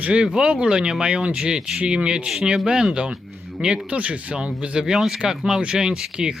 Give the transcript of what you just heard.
W ogóle nie mają dzieci i mieć nie będą. Niektórzy są w związkach małżeńskich.